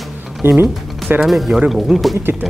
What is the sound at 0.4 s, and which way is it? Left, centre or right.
Speech, right.